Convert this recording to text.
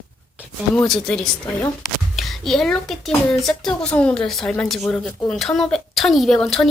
이렇게 메모지들 있어요. 이 헬로키티는 세트 구성으로 해서 얼마인지 모르겠고 1,500, 1,200원,